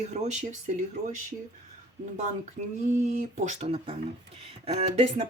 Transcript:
Гроші, в селі гроші, банк ні, пошта, напевно. Десь на